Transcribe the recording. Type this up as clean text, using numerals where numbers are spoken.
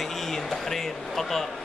UAE, in Bahrain, Qatar.